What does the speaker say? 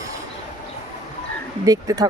দেখতে থাকো।